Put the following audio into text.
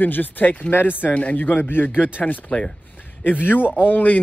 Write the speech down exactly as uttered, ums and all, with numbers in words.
Can just take medicine and you're gonna be a good tennis player. If you only